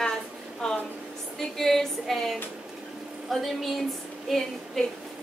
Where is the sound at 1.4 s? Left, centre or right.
Centre.